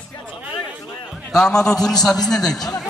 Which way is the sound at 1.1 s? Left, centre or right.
Centre.